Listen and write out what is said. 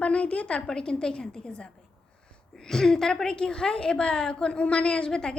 বানাই দিয়ে তারপরে কিন্তু এখান থেকে যাবে। তারপরে কি হয়, এবার এখন ওমানে আসবে, তাকে।